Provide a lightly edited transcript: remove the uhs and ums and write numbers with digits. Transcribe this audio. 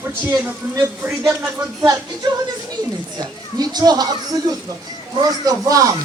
Відпочинок, ми прийдемо на концерт, нічого не зміниться. Нічого абсолютно. Просто вам.